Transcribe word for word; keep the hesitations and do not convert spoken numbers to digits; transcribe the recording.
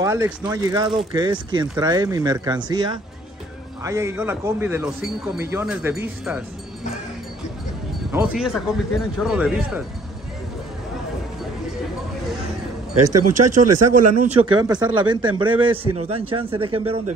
Alex no ha llegado, que es quien trae mi mercancía. Ahí llegó la combi de los cinco millones de vistas. No, sí, esa combi tiene un chorro de vistas. Este, muchachos, les hago el anuncio que va a empezar la venta en breve. Si nos dan chance, dejen ver dónde.